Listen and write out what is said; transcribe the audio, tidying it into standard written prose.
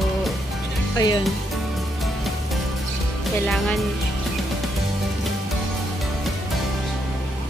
Ayun. Kailangan.